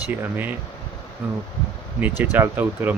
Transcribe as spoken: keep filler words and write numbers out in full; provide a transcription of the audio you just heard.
અમે નીચે ચાલતા ઉતરવા.